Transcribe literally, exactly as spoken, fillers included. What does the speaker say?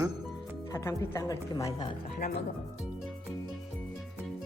사탕 비싼 걸 이렇게 많이 사왔어. 하나 먹어.